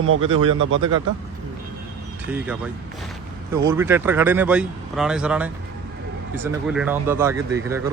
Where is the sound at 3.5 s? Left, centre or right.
Centre.